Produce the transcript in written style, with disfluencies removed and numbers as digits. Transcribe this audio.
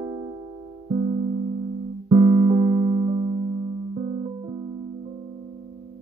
(no speech)